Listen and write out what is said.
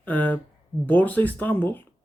Borsa İstanbul.